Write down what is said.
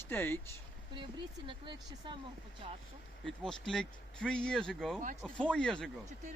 Stage, При обрізці на клик ще з самого початку, it was clicked 3 years ago, or 4 years ago. 4.